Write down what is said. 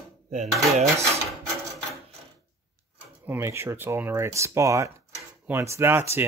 Then this, we'll make sure it's all in the right spot. Once that's in,